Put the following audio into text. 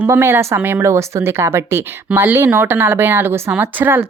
కుంభమేళా సమయంలో వస్తుంది కాబట్టి మళ్ళీ 144 సంవత్సరాల.